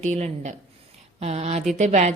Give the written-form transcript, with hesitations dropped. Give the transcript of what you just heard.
ുണ്ട്. ആദ്യത്തെ ബാച്ച്.